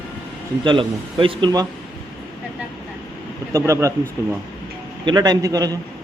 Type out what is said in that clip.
સંચાલકમાં. કઈ સ્કૂલમાં? પ્રતાપપુરા પ્રાથમિક સ્કૂલમાં. કેટલા ટાઈમથી કરો છો?